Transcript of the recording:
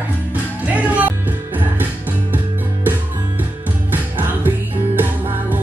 Deze.